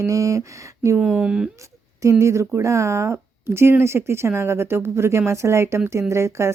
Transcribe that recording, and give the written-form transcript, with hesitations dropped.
ಏನೇ ನೀವು ತಿಂದಿದ್ರು ಕೂಡ ಜೀರ್ಣಶಕ್ತಿ ಚೆನ್ನಾಗಾಗುತ್ತೆ. ಒಬ್ಬೊಬ್ಬರಿಗೆ ಮಸಾಲೆ ಐಟಮ್ ತಿಂದರೆ.